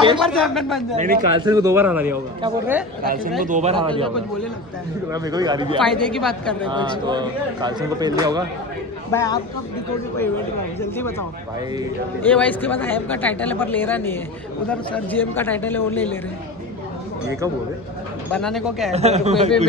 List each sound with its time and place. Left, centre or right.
0.2 s speech: centre
0.9 s speech: right
1.4 s speech: centre
3.4 s speech: centre
5.1 s speech: centre
5.8 s speech: centre
6.7 s speech: centre
9.1 s speech: centre
12.3 s speech: centre
18.3 s speech: centre
18.9 s speech: centre